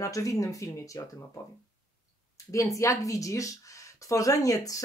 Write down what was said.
Znaczy w innym filmie Ci o tym opowiem. Więc jak widzisz, tworzenie